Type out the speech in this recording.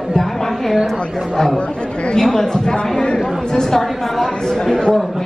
Dye my hair a few months prior to starting my locks or